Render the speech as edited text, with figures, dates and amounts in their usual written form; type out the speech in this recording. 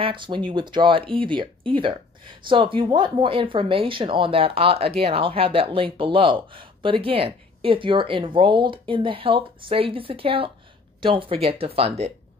When you withdraw it either. So if you want more information on that, I'll have that link below. But again, if you're enrolled in the health savings account, don't forget to fund it.